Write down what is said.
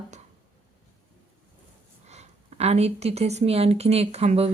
आणि तिथेच मी आणखीन एक खांब.